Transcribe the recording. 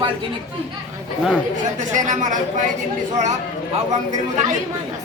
पालखी निघते. संत सेना महाराज पाय दिंडी सोहळा हा वांगदरीमधून निघतोय.